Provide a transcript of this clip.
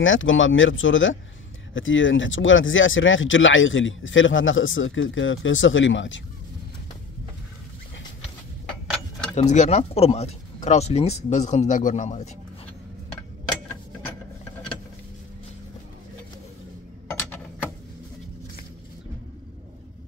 ጎማ ሜረት ምስ ወረደ እቲ እንድሕር ፅቡቅ ጌርና እንተዘይኣሲርናዮ ክጅላዕ ይኽእል እዩ። ፌልክ ናትና ክህሰ ይኽእል እዩ ማለት እዩ። ከምዚ ጌርና ቁሩብ ማለት እዩ። Kruislinks በዚ ከምዚ እናገበርና ማለት እዩ።